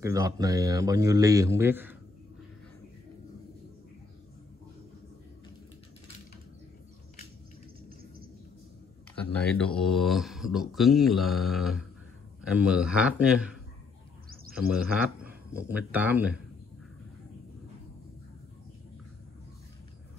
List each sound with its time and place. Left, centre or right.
0.0 s a man's voice: centre
9.3 s speech: centre
14.3 s bird: right
15.2 s speech: centre